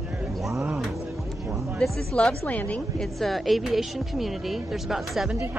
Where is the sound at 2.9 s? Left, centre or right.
Centre.